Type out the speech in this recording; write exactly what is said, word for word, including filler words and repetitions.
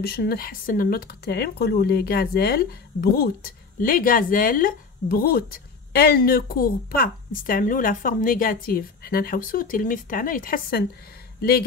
باش نحسن النطق تاعي نقولوا les gazelles broutent، les gazelles broutent. Elles ne courent pas، نستعملوا la forme négative. حنا نحوسو التلميذ تاعنا يتحسن. Les.